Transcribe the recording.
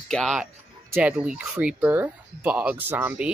Got Deadly Creeper, Bog Zombie.